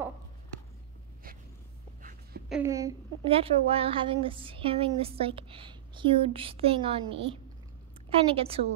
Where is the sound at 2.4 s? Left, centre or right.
Centre.